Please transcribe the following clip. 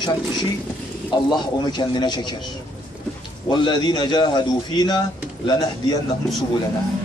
Kişi Allah onu kendine çeker. وَالَّذ۪ينَ جَاهَدُوا ف۪ينَا لَنَهْدِيَنَّهُمْ سُبُلَنَا.